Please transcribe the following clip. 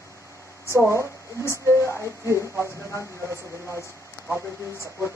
So in this way, I feel Father Fernand, you are also very much cooperative, supportive.